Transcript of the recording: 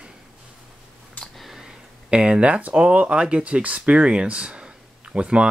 And that's all I get to experience with my